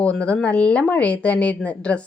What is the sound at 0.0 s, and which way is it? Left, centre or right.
A woman's voice, centre.